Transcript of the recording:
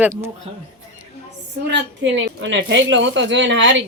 સુરત થી. અને ઢેગલો હું તો જોઈને હારી.